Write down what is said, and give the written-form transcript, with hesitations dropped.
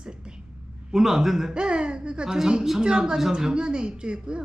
때. 얼마 안 됐네. 네, 그러니까 한 저희 입주한 거는 3년, 2, 3년? 작년에 입주했고요.